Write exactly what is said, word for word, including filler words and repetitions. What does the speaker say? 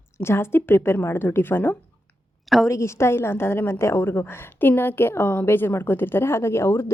ಜಾಸ್ತಿ ಪ್ರಿಪೇರ್ ಮಾಡೋದು ಟಿಫನು. ಅವ್ರಿಗೆ ಇಷ್ಟ ಇಲ್ಲ ಅಂತಂದರೆ ಮತ್ತೆ ಅವ್ರಿಗೂ ತಿನ್ನೋಕ್ಕೆ ಬೇಜಾರು ಮಾಡ್ಕೋತಿರ್ತಾರೆ. ಹಾಗಾಗಿ ಅವ್ರದ್ದು.